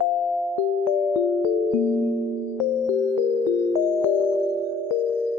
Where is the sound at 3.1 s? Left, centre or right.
Right.